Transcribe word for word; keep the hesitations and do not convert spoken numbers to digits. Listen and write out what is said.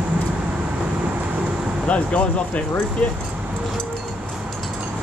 Are those guys off that roof yet?